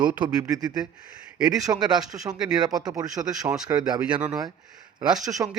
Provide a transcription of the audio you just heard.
যৌথ বিবৃতিতে। এরই সঙ্গে রাষ্ট্রসংঘের নিরাপত্তা পরিষদের সংস্কারের দাবি জানানো হয়। রাষ্ট্রসংঘের।